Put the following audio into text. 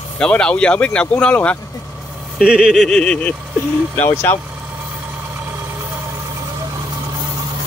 Rồi bắt đầu giờ không biết nào cứu nó luôn hả? Rồi xong.